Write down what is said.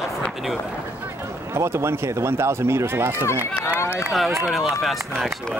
For the new event. How about the 1K, the 1,000 meters, the last event? I thought I was running a lot faster than I actually was.